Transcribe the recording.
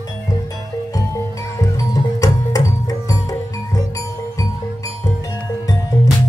(no speech)